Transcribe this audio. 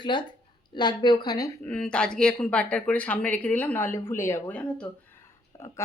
Cloth লাগবে ওখানে। তা আজকে এখন বারটার করে সামনে রেখে দিলাম, নাহলে ভুলে যাবো জানো তো।